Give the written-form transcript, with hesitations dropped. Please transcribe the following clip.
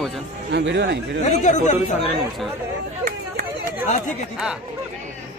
Video नहीं, video. Photo भी ସାଙ୍ଗରେ ନଉଛେଁ। हाँ, ठीक है, ठीक है।